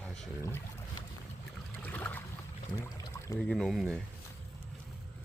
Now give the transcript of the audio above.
사실. 응? 여기는 없네.